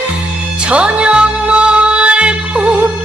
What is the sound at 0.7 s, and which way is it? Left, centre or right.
Music, right.